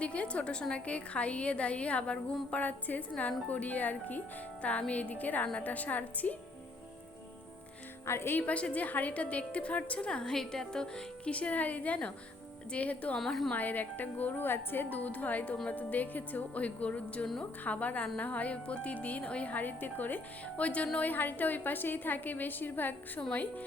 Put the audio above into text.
এদিকে ছোটো সোনাকে খাইয়ে দাইয়ে আবার ঘুম পাড়াচ্ছে, স্নান করিয়ে আর কি। তা আমি এদিকে রান্নাটা সারছি। আর এই পাশে যে হাঁড়িটা দেখতে পারছো না, এটা তো কিসের হাঁড়ি জানো? যেহেতু আমার মায়ের একটা গরু আছে, দুধ হয়, তোমরা তো দেখেছো, ওই গরুর জন্য খাবার রান্না হয় ওই প্রতিদিন ওই হাঁড়িতে করে, ওই জন্য ওই হাঁড়িটা ওই পাশেই থাকে বেশিরভাগ সময়।